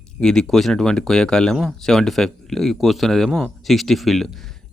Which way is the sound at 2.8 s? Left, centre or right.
Centre.